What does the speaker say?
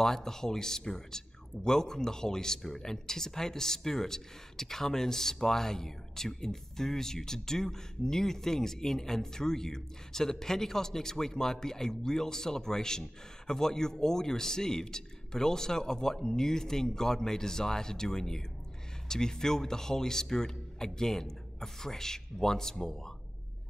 Invite the Holy Spirit, welcome the Holy Spirit, anticipate the Spirit to come and inspire you, to enthuse you, to do new things in and through you, so that Pentecost next week might be a real celebration of what you've already received, but also of what new thing God may desire to do in you, to be filled with the Holy Spirit again, afresh, once more.